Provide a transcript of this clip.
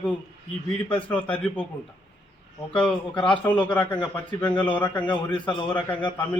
ఈ బీడి పరిశ్రమ తరలిపోకుండా ఒక రాష్ట్రంలో ఒక రకంగా, పశ్చిమ బెంగాల్లో ఒక రకంగా, ఒరిస్సాలో ఒక రకంగా, తమిళ.